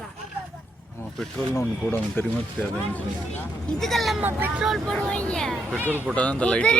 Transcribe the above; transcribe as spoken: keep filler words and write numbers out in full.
ஆமாம், பெட்ரோல்னு ஒன்று போடுவாங்க, தெரியுமா தெரியாது இன்ஜினுக்கு? இதுக்கெல்லாம் பெட்ரோல் போடுவாங்க. பெட்ரோல் போட்டால் தான் இந்த லைட்.